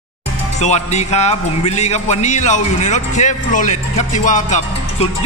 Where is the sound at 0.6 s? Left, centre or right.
Centre.